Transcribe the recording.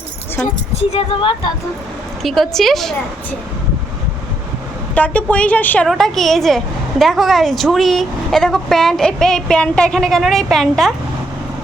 কি করছিস? তত পয়সা। ওটা কি? এই যে দেখো গাইস ঝুড়ি, এ দেখো প্যান্ট, এই প্যান্টটা এখানে কেন রে? এই প্যান্টটা।